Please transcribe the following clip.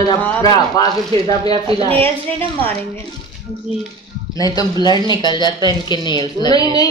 भरा पा के फिरदा पिया फिलहाल। नेल्स नहीं ना मारेंगे जी, नहीं तो ब्लड निकल जाता है इनके नेल्स। नहीं।